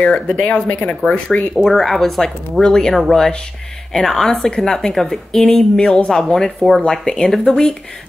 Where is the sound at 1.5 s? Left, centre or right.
Centre.